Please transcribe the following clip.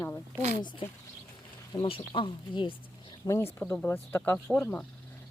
Повністю. Нема що. А, є. Мені сподобалась така форма.